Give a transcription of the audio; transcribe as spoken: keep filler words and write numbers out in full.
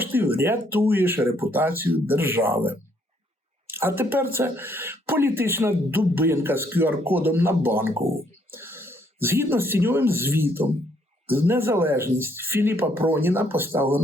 Рятуєш репутацію держави. А тепер це політична дубинка з Q R-кодом на Банкову. Згідно з тіньовим звітом, незалежність Філіпа Проніна поставлена.